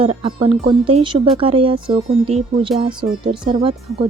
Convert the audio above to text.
तर आपण कोणतंही शुभ कार्य असो, कोणतीही पूजा असो, तर सर्वात अगोदर.